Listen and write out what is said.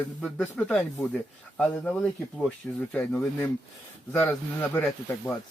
Без питань буде. Але на великій площі, звичайно, ви ним зараз не наберете так багато.